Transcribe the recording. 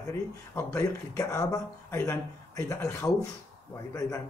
آخره، الضيق، الكآبة، أيضا الخوف، وأيضا.